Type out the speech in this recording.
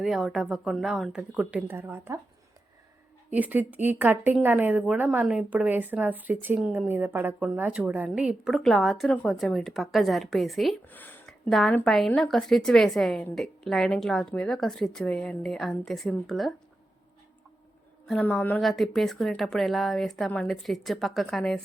Out అవ్వకుండా ఉంటుంది కుట్టిన తర్వాత. ఈ కటింగ్ అనేది కూడా మనం ఇప్పుడు వేసిన స్టిచ్చింగ్ మీద పడకుండా చూడండి. ఇప్పుడు క్లాత్ను కొంచెం ఇటు పక్క జరిపేసి దానిపైన ఒక స్టిచ్ వేసేయండి. లైనింగ్ క్లాత్ మీద ఒక స్టిచ్ వేయండి, అంతే సింపుల్. మనం మామూలుగా తిప్పేసుకునేటప్పుడు ఎలా వేస్తామండి స్టిచ్ పక్కకు అనేసి.